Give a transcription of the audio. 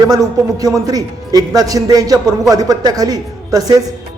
विद्यमान उपमुख्यमंत्री एकनाथ शिंदे यांच्या प्रमुख आधिपत्याखाली तसेच.